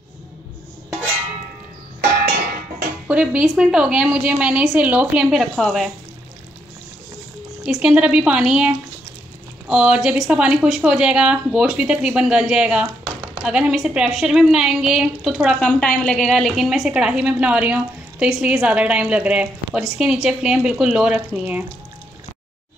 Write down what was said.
पूरे 20 मिनट हो गए हैं मुझे, मैंने इसे लो फ्लेम पे रखा हुआ है। इसके अंदर अभी पानी है और जब इसका पानी खुश्क हो जाएगा गोश्त भी तकरीबन गल जाएगा। अगर हम इसे प्रेशर में बनाएंगे तो थोड़ा कम टाइम लगेगा, लेकिन मैं इसे कढ़ाई में बना रही हूँ तो इसलिए ज़्यादा टाइम लग रहा है। और इसके नीचे फ्लेम बिल्कुल लो रखनी है।